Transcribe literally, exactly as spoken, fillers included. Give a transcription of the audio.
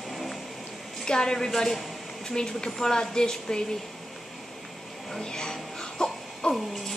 Got everybody, which means we can pull out this baby. Oh yeah. Oh, oh.